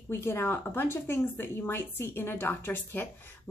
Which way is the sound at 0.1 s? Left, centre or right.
Left.